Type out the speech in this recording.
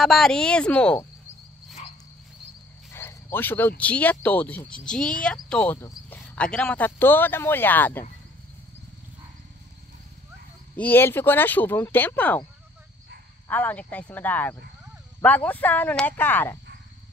Malabarismo. Hoje choveu o dia todo, gente. Dia todo. A grama tá toda molhada. E ele ficou na chuva um tempão. Olha lá onde é que tá em cima da árvore. Bagunçando, né, cara?